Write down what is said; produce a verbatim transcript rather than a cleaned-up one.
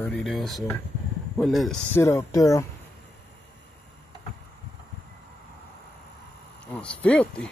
Dirty there, so we'll let it sit up there. It was filthy.